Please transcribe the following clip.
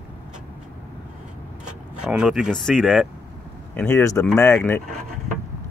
I don't know if you can see that. And here's the magnet.